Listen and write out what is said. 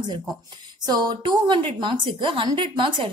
இருக்கும். So 200 மார்க்ஸுக்கு 100 marks.